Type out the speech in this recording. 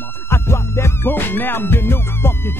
I dropped that boom, now I'm your new funky.